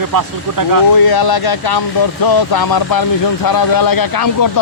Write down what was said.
5 লক্ষ টাকা। ওই এলাকায় কাম ধরছস, আমার পারমিশন ছাড়া যে এলাকায় কাম করতে।